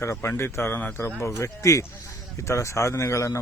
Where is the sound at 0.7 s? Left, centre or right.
Left.